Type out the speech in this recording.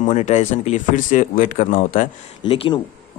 Monetization के लिए फिर से वेट करना होता है। लेकिन